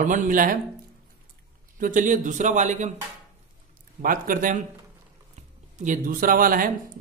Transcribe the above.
Almond मिला है। तो चलिए दूसरा वाले के बात करते हैं। ये दूसरा वाला है।